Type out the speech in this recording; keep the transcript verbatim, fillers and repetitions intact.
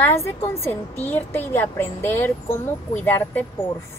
Más de consentirte y de aprender cómo cuidarte por